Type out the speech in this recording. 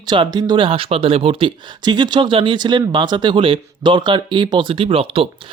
4 দিন ধরে হাসপাতালে ভর্তি। চিকিৎসক জানিয়েছিলেন বাঁচাতে হলে দরকার এ পজিটিভ রক্ত।